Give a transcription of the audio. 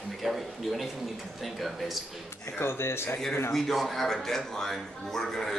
You can do anything you can think of, basically. Echo this, you know. And yet if we don't have a deadline, we're gonna